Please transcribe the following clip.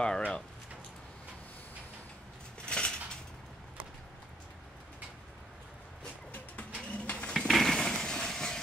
Far out.